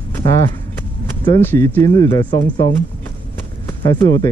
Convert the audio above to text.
啊，珍惜今日的松松，还是我等。